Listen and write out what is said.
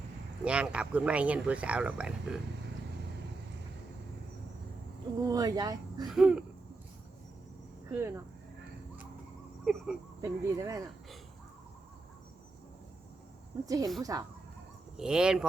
ย่างกลับขึ้นมาเฮียนผู้สาวแล้วบัด โอ้ยยาย คือเนาะเป็นดีได้ไหมเนาะมันจะเห็นผู้สาว เห็น.